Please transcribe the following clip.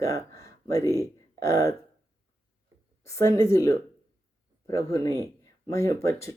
మరి సన్నిధిలో ప్రభుని మహిమపరచు.